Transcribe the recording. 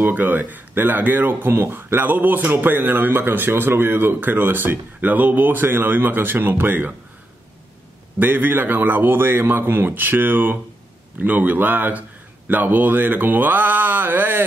Que ver. De La Ghetto, como las dos voces no pegan en la misma canción, eso es lo que yo quiero decir. Las dos voces en la misma canción no pegan. Dei V, la voz de él es más como chill, relax. La voz de él es como, ah.